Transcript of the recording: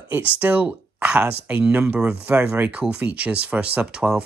It still has a number of very, very cool features for a sub 12.